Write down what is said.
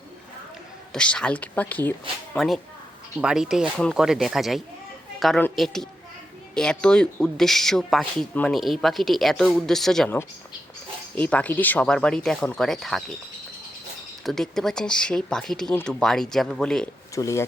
তো শালকি পাখি অনেক বাড়িতেই এখন করে দেখা যায়, কারণ এটি এতই উদ্দেশ্য পাখি, মানে এই পাখিটি এতই উদ্দেশ্যজনক, এই পাখিটি সবার বাড়িতে এখন করে থাকে। তো দেখতে পাচ্ছেন সেই পাখিটি কিন্তু বাড়ি যাবে বলে চলে যাচ্ছে।